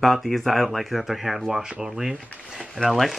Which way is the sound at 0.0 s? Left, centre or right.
Centre.